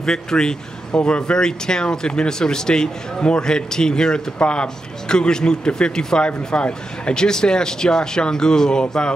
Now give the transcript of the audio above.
Victory over a very talented Minnesota State Moorhead team here at the Bob. Cougars moved to 55-5. I just asked Josh Angulo about